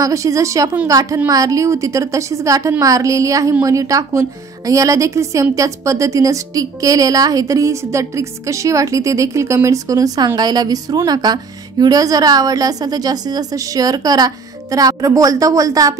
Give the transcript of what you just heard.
मगाशी जशी आपण गाठण मारली होती तर तशीच गाठण मारलेली आहे मणी टाकून आणि याला देखील सेम त्याच पद्धतीने स्टिक केलेला आहे. तर ही सुद्धा ट्रिक्स कशी वाटली ते देखील कमेंट्स करून सांगायला विसरू नका. व्हिडिओ जर आवडला असेल तर जास्तीत जास्त शेअर करा. तर आपण बोलता बोलता.